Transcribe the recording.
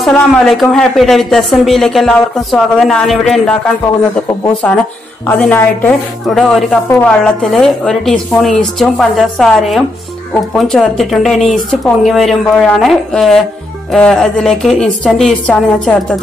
അസ്സലാമു അലൈക്കും. Happy day with SMBയിലേക്ക് എല്ലാവർക്കും സ്വാഗതം. ഞാനിവിടെ ഉണ്ടാക്കാൻ പോകുന്നത് കുബൂസാണ്. അതിനായിട്ട് ഇവിടെ ഒരു കപ്പ് വെള്ളത്തിൽ ഒരു ടീസ്പൂൺ ഈസ്റ്റും പഞ്ചസാരയും ഉപ്പും ചേർത്തിട്ടുണ്ട്. ഇനി ഈസ്റ്റ് പൊങ്ങി വരുമ്പോഴാണ് അതിലേക്ക് ഇൻസ്റ്റന്റ് ഈസ്റ്റാണ് ഞാൻ ചേർത്തത്.